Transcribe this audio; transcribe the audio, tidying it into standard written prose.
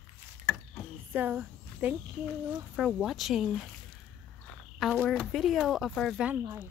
So thank you for watching our video of our van life.